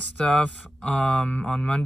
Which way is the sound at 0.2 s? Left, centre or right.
Centre.